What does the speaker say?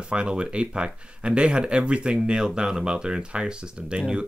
Final with APAC, and they had everything nailed down about their entire system. They knew